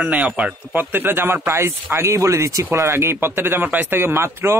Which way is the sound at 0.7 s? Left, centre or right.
Right.